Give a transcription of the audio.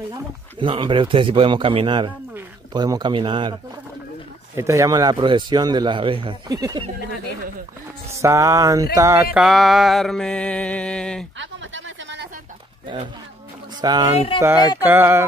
No, hombre, ustedes sí podemos caminar. Podemos caminar. Esto se llama la procesión de las abejas. Santa Carmen. Ah, como estamos en Semana Santa. Santa Carmen.